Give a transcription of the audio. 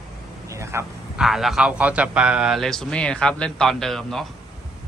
นี่นะครับ อ่านแล้วเขาจะไปเรซูเม่นะครับ เล่นตอนเดิมเนาะ